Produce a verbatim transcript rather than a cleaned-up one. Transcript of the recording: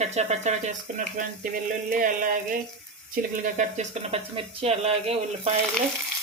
కచ్చా పచ్చగా చేసుకున్నటువంటి వెల్లుల్లి, అలాగే చిలుకలుగా కట్ చేసుకున్న పచ్చిమిర్చి, అలాగే ఉల్లిపాయలు.